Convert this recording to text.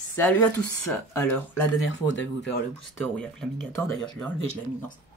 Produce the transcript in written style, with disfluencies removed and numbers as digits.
Salut à tous. Alors, la dernière fois, on avait ouvert le booster où il y a Flamigator. D'ailleurs, je l'ai enlevé, je l'ai mis dans